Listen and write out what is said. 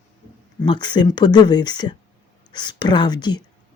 Максим подивився. Справді,